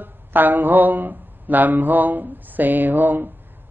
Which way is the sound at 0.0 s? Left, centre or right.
Right.